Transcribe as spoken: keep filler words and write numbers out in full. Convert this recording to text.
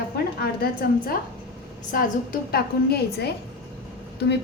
आपण अर्धा चमचा साजूक तूप टाकून घ्यायचं आहे. तुम्ही.